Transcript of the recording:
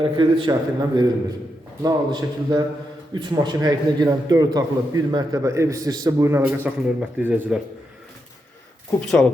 Yəni kredit şərti ilə verilmir. Nağdı şəkildə 3 maşın həyətinə girən 4 otaqlı bir mərtəbə ev istəyirsinizsə, buyurun əlaqə saxlayın, hörmətli izləyicilər. Kupçalıdır.